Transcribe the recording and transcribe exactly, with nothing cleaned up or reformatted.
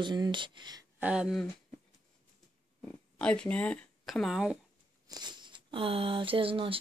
Um, open it, come out. Uh, twenty nineteen.